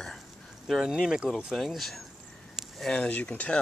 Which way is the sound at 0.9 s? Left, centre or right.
Centre.